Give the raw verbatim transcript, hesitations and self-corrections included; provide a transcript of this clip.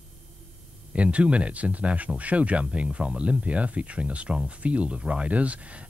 In two minutes, international show jumping from Olympia, featuring a strong field of riders.